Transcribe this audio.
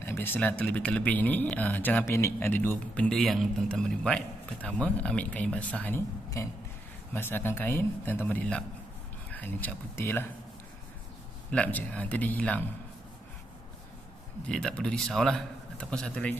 Biasalah terlebih-terlebih ni, jangan panik. Ada dua benda yang tuan-tuan boleh buat. Pertama, ambil kain basah ni kan, basahkan kain, tuan-tuan boleh lap. Ni cat putih lah, lap je, nanti dia hilang. Jadi tak perlu risaulah. Ataupun satu lagi.